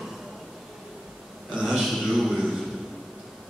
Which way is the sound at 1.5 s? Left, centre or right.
Centre.